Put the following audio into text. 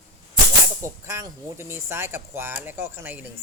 ไว้ประกบข้างหูจะมีซ้ายกับขวาและก็ข้างในอีกหนึ่ง